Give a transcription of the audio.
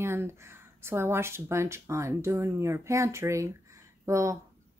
And so I watched a bunch on doing your pantry. Well,